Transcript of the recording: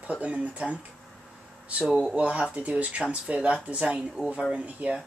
Put them in the tank. So all I have to do is transfer that design over into here.